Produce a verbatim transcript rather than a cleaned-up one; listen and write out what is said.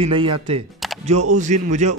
नहीं आते जो उस दिन मुझे।